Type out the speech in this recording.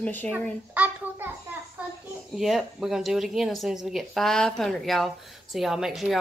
Miss Sharon. I pulled out that pumpkin. Yep, we're going to do it again as soon as we get 500, y'all. So y'all make sure y'all